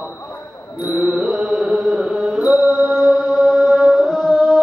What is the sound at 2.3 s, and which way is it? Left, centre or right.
Mantra, centre.